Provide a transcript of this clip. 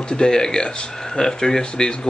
Today, I guess, after yesterday's